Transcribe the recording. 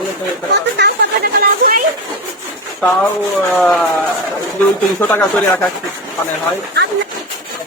কত দাম, কত টাকা লাভ হয়? তাও 200-300 টাকা করে এক এক মানে হয়। আপনার।